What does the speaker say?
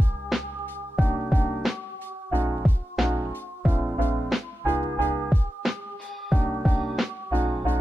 (no speech)